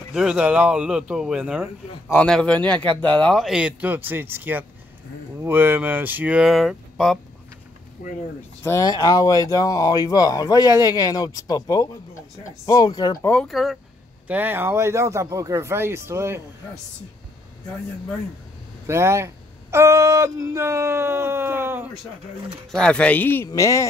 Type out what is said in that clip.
2 $ Lotto Winner. On est revenu à 4 $ et toutes ces étiquettes. Oui, monsieur. Pop. Winners. Tiens, ah ouais, donc, on y va. On va y aller avec un autre petit popo. Pas de bon sens. Poker, poker. Tiens, envoie donc ta poker face, toi. Bon sens. Gagner de même. Tiens. Oh non! Ça a failli. Ça a failli, mais.